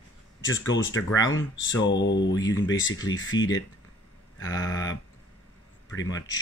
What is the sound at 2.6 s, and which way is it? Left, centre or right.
Speech, left.